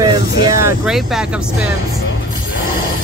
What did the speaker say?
Yeah, great backup spins.